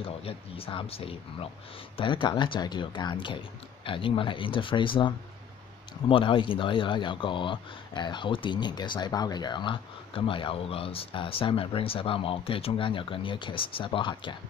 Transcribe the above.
度一二三四五六，第一格咧就係叫做間期，英文係 interphase 啦。咁我哋可以見到呢度咧有個好典型嘅細胞嘅樣啦，咁啊有個cell membrane 細胞膜，跟住中間有個 nucleus 細胞核嘅。